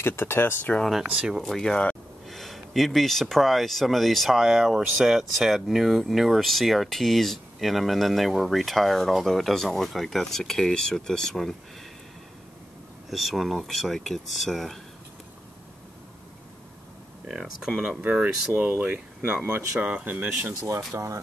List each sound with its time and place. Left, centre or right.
0.0 s speech: left
0.8 s speech: centre
1.4 s speech: centre
2.2 s speech: centre
13.1 s speech: centre
17.3 s speech: centre
18.0 s speech: right
20.9 s speech: right